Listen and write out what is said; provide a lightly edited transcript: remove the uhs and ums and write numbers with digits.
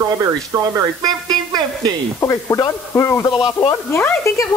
Strawberry, strawberry, 50-50. Okay, we're done? Was that the last one? Yeah, I think it